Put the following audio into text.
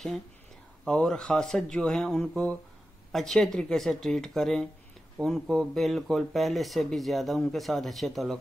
और खासत जो हैं उनको अच्छे तरीके से ट्रीट करें, उनको बिल्कुल पहले से भी ज़्यादा उनके साथ अच्छे ताल्लुक।